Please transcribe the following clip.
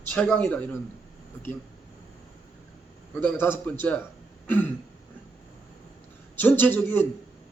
최강이다 이런 느낌. 그 다음에 다섯 번째, 전체적인.